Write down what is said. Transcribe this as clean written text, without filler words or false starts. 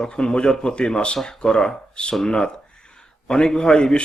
তখন মোজার প্রতি মাসাহ করা সুন্নাত। অনেক ভাই এই।